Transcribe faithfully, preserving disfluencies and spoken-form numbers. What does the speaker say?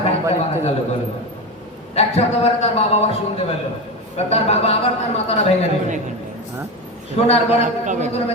খানিকটা বানা চালু করলো। এক সপ্তাহ পরে তার বাবা আবার শুনতে পেলো, তার বাবা আবার তার মাথাটা ভেঙে দিল। হ্যাঁ। শোনার পরে কোনো।